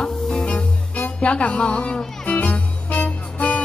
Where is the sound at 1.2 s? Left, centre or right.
Left.